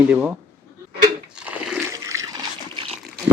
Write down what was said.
দেব।